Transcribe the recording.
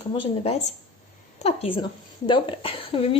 А може не весь? Та пізно. Добре. Ви.